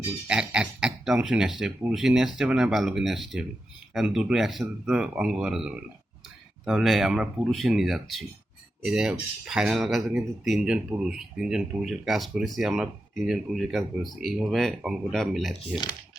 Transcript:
একটা অংশ নিয়ে আসতে হবে, পুরুষে নিয়ে আসতে হবে না বালকে নিয়ে আসতে হবে, কারণ দুটো একসাথে তো অঙ্ক করা যাবে না। তাহলে আমরা পুরুষে নিয়ে যাচ্ছি। এই যে ফাইনাল কাজে কিন্তু তিনজন পুরুষ, তিনজন পুরুষের কাজ করেছি আমরা, তিনজন পুরুষের কাজ করেছি। এইভাবে অঙ্কটা মেলাতে হবে।